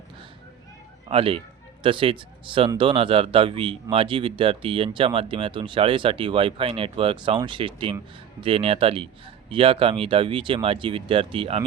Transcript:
आले. तसेच सन 2000 दहावी माजी विद्यार्थी यांच्या माध्यमातून शाळेसाठी wifi network, sound system देण्यात आली. या कामी दहावीचे माजी विद्यार्थी अमित.